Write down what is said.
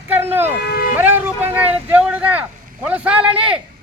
మరో రూపంగా ఆయన దేవుడిగా కొలసాలని.